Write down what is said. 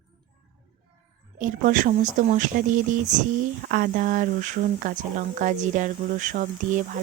এরপর সমস্ত মশলা দিয়ে দিয়েছি, আদা, রসুন, কাঁচা লঙ্কা, জিরার গুঁড়ো সব দিয়ে ভালো।